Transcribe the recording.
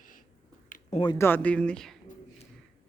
Ой, да, дивний.